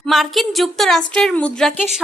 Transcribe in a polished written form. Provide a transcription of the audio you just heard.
মার্কিন যুক্তরাষ্ট্রের মুদ্রাকে।